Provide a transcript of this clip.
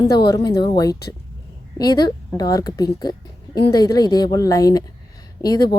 அந்த ஓரமும் இந்த ஒரு ஒயிட்டு, இது டார்க் பிங்க்கு, இந்த இதில் இதே போல் லைனு, இது போல்.